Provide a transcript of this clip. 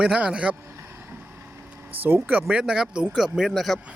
เมตร 5นะครับ สูงเกือบเมตรนะครับ สูงเกือบเมตรนะครับ